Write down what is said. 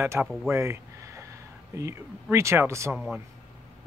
That type of way, reach out to someone.